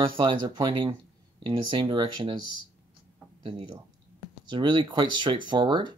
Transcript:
North lines are pointing in the same direction as the needle. So really quite straightforward.